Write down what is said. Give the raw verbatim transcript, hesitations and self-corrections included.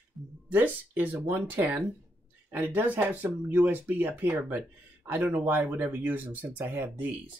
This is a one ten, and it does have some U S B up here, but I don't know why I would ever use them since I have these.